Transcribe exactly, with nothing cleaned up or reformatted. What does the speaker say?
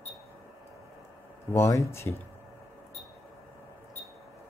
Y T.